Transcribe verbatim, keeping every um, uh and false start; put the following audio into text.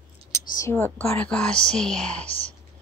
See what gotta go see is.